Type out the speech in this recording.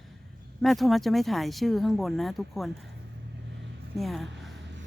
แม่โทมัสจะไม่ถ่ายชื่อข้างบนนะทุกคน เนี่ย